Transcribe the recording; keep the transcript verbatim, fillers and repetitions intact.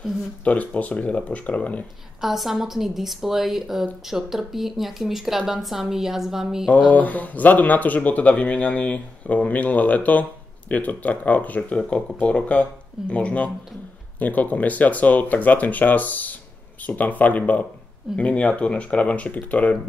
Mm-hmm. Ktorý spôsobí teda poškrabanie. A samotný displej, čo trpí nejakými škrabancami, jazvami? O, alebo... Vzhľadom na to, že bol teda vymieňaný o, minulé leto, je to tak, akože to je koľko, pol roka, mm-hmm. možno, niekoľko mesiacov, tak za ten čas sú tam fakt iba mm-hmm. miniatúrne škrabančeky, ktoré